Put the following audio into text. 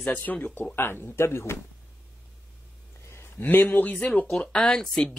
Du Coran. Intabihu. Mémoriser le Coran, c'est